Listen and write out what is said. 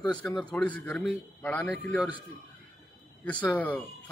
तो इसके अंदर थोड़ी सी गर्मी बढ़ाने के लिए और इस।